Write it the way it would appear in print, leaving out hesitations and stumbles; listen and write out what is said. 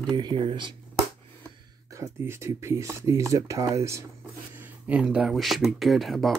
Do here is cut these two pieces, these zip ties, and we should be good about.